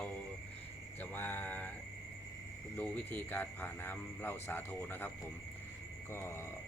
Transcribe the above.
จะมา ดูวิธีการผ่าน้ำเหล้าสาโทนะครับผม ก็